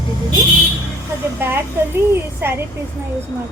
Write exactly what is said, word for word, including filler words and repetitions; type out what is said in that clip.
ಹಾಗೆ ಬ್ಯಾಕಲ್ಲಿ ಸ್ಯಾರಿ ಪೀಸ್ನ ಯೂಸ್.